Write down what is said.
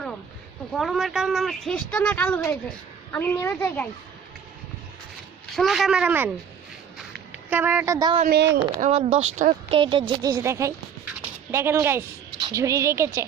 গরমের কারণে আমার ফেসটা না কালো হয়ে যায়। আমি নেমে যাই গাইস। শোনো ক্যামেরাম্যান, ক্যামেরাটা দাও, আমি আমার 10 টাকা এটা জিনিস দেখাই। দেখেন গাইস, ঝুড়ি রেখেছে।